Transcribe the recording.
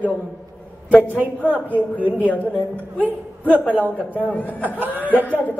ยมจะใช้ผ้าเพียงผืนเดียวเท่านั้น เพื่อประลองกับเจ้า และเจ้าจะ